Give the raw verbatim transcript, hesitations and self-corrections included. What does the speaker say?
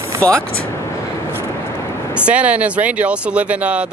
Fucked. Santa and his reindeer also live in uh,